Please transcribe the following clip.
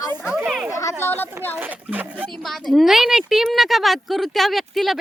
हात लावला तुम्ही, आउट. टीम बाद आहे. नाही नाही, टीम नका बाद करू, त्या व्यक्तीला.